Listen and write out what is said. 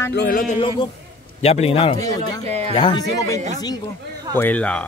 Los elotes locos. Ya plinaron. Ya. Hicimos 25. Pues la.